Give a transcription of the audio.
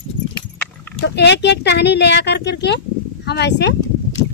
तो एक एक टहनी ले आकर करके हम ऐसे।